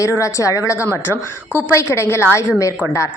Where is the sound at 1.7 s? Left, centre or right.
Left.